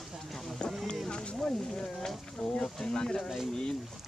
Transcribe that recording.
អូ ចេះឡើងចាក់ដីមាន។